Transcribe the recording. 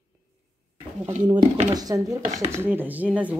وغادي نوريكم اش تندير باش تجيني العجينة.